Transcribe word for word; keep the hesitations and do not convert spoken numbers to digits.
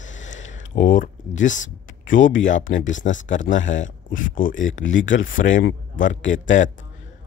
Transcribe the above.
और जिस जो भी आपने बिज़नेस करना है, उसको एक लीगल फ्रेम work के तहत।